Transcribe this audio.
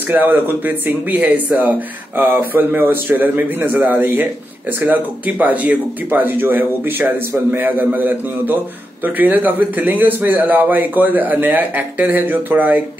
इसके अलावा रकुलप्रीत सिंह भी है इस फिल्म में और इस ट्रेलर में भी नजर आ रही है। इसके अलावा कुक्की पाजी है, कुक्की पाजी जो है वो भी शायद इस फिल्म में है अगर मैं गलत नहीं हूं तो। ट्रेलर काफी थ्रिलिंग है। उसमें अलावा एक और नया एक्टर है जो थोड़ा एक